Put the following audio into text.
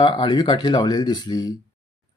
आडवी काठी लावलेली दिसली.